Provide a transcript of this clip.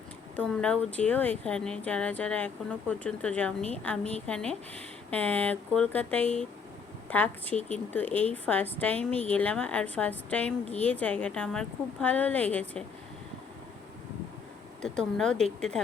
তোমরাও যেও এখানে, যারা যারা এখনও পর্যন্ত যাওনি। আমি এখানে কলকাতায় থাকছি, কিন্তু এই ফার্স্ট টাইমই গেলাম, আর ফার্স্ট টাইম গিয়ে জায়গাটা আমার খুব ভালো লেগেছে। তো তোমরাও দেখতে থাকো।